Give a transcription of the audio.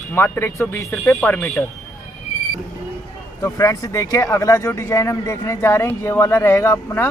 मात्र 120 रुपये पर मीटर। तो फ्रेंड्स देखिए अगला जो डिजाइन हम देखने जा रहे हैं ये वाला रहेगा अपना।